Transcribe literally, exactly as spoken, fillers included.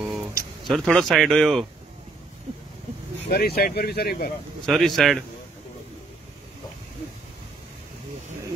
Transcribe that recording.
Sir थोड़ा side हो। Sir इस साइड पर भी सर एक बार। सर इस साइड।